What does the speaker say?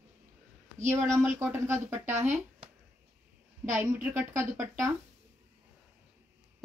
ये वाला मल कॉटन का दुपट्टा है, 2.5 मीटर कट का दुपट्टा।